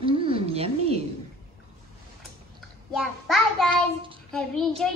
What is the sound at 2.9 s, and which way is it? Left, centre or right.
Speech, centre.